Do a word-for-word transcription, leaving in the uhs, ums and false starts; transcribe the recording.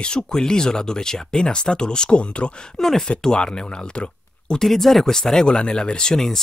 E su quell'isola dove c'è appena stato lo scontro non effettuarne un altro. Utilizzare questa regola nella versione in